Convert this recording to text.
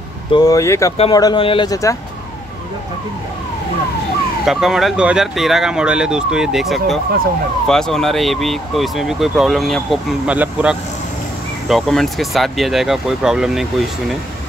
तो ये कब का मॉडल होने वाला है चाचा? कब का मॉडल? 2013 का मॉडल है दोस्तों, ये देख सकते हो। फर्स्ट ओनर है ये भी, तो इसमें भी कोई प्रॉब्लम नहीं आपको, मतलब पूरा डॉक्यूमेंट्स के साथ दिया जाएगा, कोई प्रॉब्लम नहीं, कोई इशू नहीं।